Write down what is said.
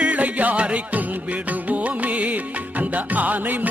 பிள்ளையாரை கும்பிடுவோமே. அந்த ஆனை.